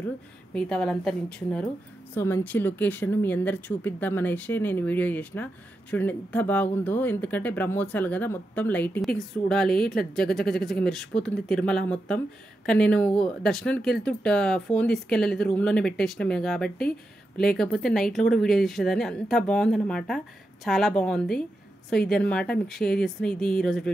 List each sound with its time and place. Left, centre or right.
0.6 s speech: centre